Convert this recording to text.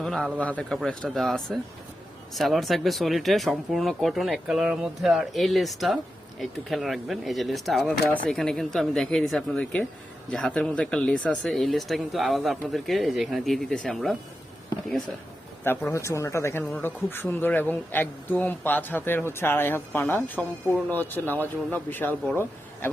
হবে না, আলাদা হাতের কাপড় এক্সট্রা দেওয়া আছে। সালোয়ার থাকবে সলিডে, সম্পূর্ণ কটন এক কালারের মধ্যে। আর এই লেসটা একটু খেয়াল রাখবেন, এই যে লেসটা আলাদা দেওয়া আছে এখানে, কিন্তু আমি দেখিয়ে দিচ্ছি আপনাদেরকে যে হাতের মধ্যে একটা লেস আছে, এই লেসটা কিন্তু আলাদা আপনাদেরকে এই যে এখানে দিয়ে দিতেছি আমরা, ঠিক আছে। তারপর হচ্ছে ওড়নাটা দেখেন, ওড়নাটা খুব সুন্দর এবং একদম 5 হাতের হচ্ছে 2.5 হাত পানা, সম্পূর্ণ হচ্ছে নামাজি ওড়না, বিশাল বড়। এবং